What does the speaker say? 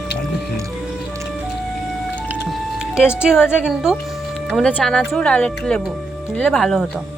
Tasty হয়েছে, কিন্তু আমাদের চানাচুর আর একটু লেবু দিলে ভালো হতো।